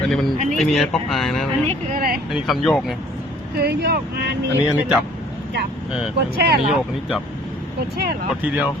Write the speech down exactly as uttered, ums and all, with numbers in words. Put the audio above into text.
อันนี้มัน อันนี้ ไอ้นี่ป๊อปอายนะ อันนี้คืออะไร อันนี้คันโยกไง คือโยกมานี่ อันนี้อันนี้จับ จับ เออ กดแช่เหรอ อันนี้โยกอันนี้จับ กดแช่เหรอ กดทีเดียว